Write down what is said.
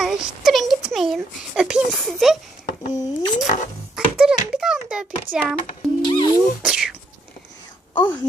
Durun gitmeyin. Öpeyim sizi. Ay, durun bir tane de öpeceğim. Oh.